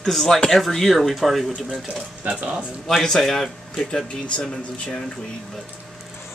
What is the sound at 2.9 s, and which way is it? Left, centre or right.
A man's voice, centre.